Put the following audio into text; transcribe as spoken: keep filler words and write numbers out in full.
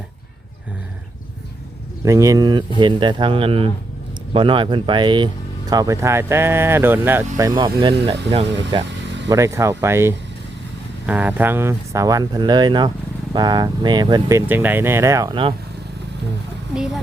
อ่า ได้ยินเห็นแต่ทางอัน บ่น้อยเพิ่นไปเข้าไปถ่ายแต่โดนแล้วไปมอบเงินแหละพี่น้องก็บ่ได้เข้าไป หาทางสาวันเพิ่นเลยเนาะว่าแม่เพิ่นเป็นจังใดแน่แล้วเนาะ ดีแล้ว.